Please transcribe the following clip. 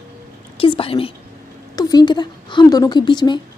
किस बारे में? तो विंग कहता है हम दोनों के बीच में।